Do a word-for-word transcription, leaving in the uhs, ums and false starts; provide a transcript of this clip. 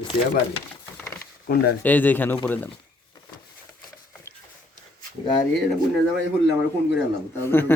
আবার কোনটা? এই যে এখানে উপরে দেন। গাড়ি এটা বোনের জামাই বললে আমার ফোন করে আনলাম তারপরে।